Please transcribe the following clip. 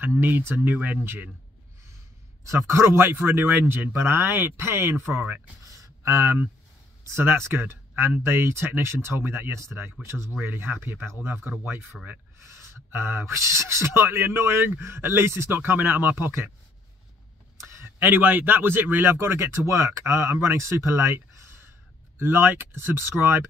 And needs a new engine. So I've got to wait for a new engine, but I ain't paying for it. So that's good. And the technician told me that yesterday, which I was really happy about, although I've got to wait for it, which is slightly annoying. At least it's not coming out of my pocket. Anyway, that was it really. I've got to get to work. I'm running super late. Like, subscribe.